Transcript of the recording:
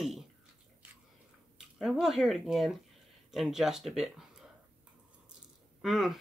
And we'll hear it again in just a bit.